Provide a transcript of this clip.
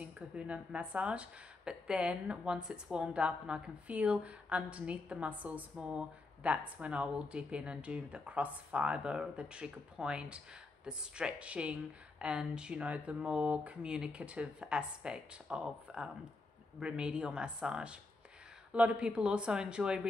Kahuna massage, but then once it's warmed up and I can feel underneath the muscles more, that's when I will dip in and do the crossfiber, the trigger point, the stretching, and you know, the more communicative aspect of remedial massage. A lot of people also enjoy